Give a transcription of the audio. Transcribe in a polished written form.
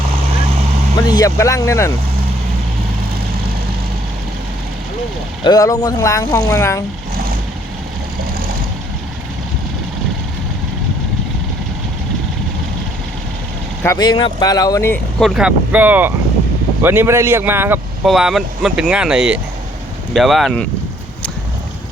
มันจะเหยียบกระลังแน่นั่น เออเอาลงมาทางล่างห้องล่าง ขับเองนะปลาเราวันนี้คนขับก็ วันนี้ไม่ได้เรียกมาครับ เพราะว่ามันเป็นงานไอ้ แบบว่า